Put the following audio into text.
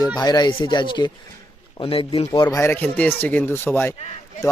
ভাইরা এসেছে আজকে, অনেকদিন পর ভাইরা খেলতে এসছে কিন্তু সবাই। তো।